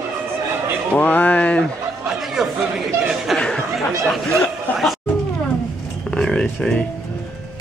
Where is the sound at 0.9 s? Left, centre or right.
Left.